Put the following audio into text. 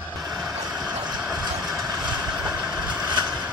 (no speech)